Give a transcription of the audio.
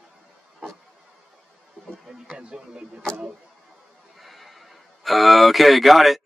And you can zoom a little bit out. Okay, got it.